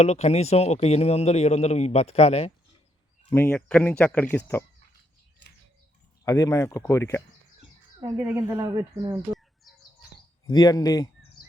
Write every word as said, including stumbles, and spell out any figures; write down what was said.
వాళ్ళు కనీసం ఒక ఎనిమిది వందలు ఏడు వందలు బతకాలే. మేము ఎక్కడి నుంచి అక్కడికి ఇస్తాం. అదే మా యొక్క కోరిక. గింత పెట్టుకున్నాం. ఇది అండి.